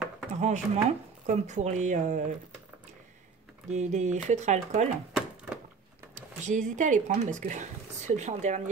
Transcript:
Rangement, comme pour les feutres à alcool. J'ai hésité à les prendre parce que ceux de l'an dernier,